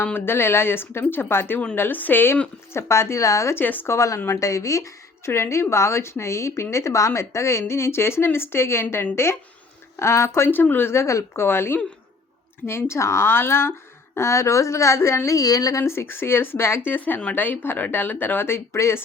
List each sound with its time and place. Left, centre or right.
0.0 s speech: left
2.7 s a woman's voice: left
3.5 s speech: left
3.8 s a woman's voice: left
10.5 s speech: left
10.9 s a woman's voice: left
11.4 s speech: left
14.2 s speech: left
17.3 s speech: left
18.4 s speech: left